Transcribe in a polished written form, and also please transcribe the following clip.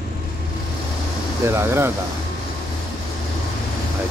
De la grada.